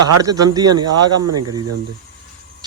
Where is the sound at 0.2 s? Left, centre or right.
Centre.